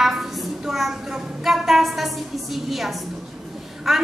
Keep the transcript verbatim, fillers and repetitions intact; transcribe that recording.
Άφηση του άνθρωπου, κατάσταση της υγείας του.